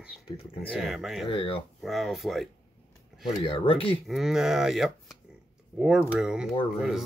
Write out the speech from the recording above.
So people can see. Yeah, man. There you go. Wow, flight. What are you, a rookie? Nah, yep. War Room. War Room. What is